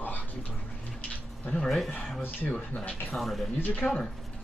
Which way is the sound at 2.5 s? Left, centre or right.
Left.